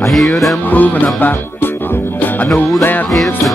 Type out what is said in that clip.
I hear them moving about. I know that it's the